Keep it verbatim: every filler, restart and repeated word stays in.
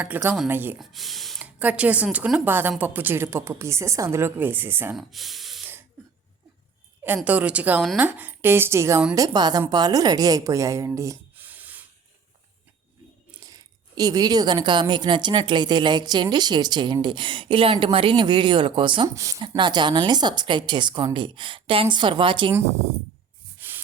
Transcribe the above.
అట్లుగా ఉన్నాయి. కట్ చేసి ఉంచుకున్న బాదం పప్పు, జీడిపప్పు పీసెస్ అందులోకి వేసేసాను. ఎంతో రుచిగా ఉన్న, టేస్టీగా ఉండే బాదం పాలు రెడీ అయిపోయాయండి. ఈ వీడియో కనుక మీకు నచ్చినట్లయితే లైక్ చేయండి, షేర్ చేయండి. ఇలాంటి మరిన్ని వీడియోల కోసం నా ఛానల్ని సబ్స్క్రైబ్ చేసుకోండి. Thanks for watching.